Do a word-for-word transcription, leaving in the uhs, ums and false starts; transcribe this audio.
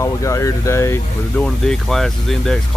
All we got here today, we're doing the dig classes, index.